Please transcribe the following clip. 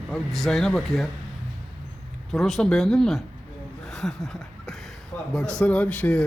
Abi dizayna bak ya. Turan Ustam beğendin mi? Baksana abi şeye.